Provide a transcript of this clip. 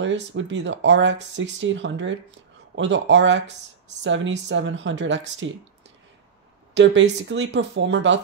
would be the RX 6800 or the RX 7700 XT. They're basically perform about